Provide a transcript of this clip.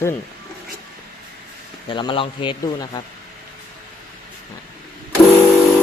ขึ้น เดี๋ยวเรามาลอง test ดูนะครับ